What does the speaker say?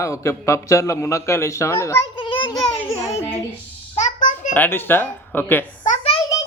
Okay, పప్పుచారులో మునక్కాయలు వేసామా లేదా? రాడిషా? Okay.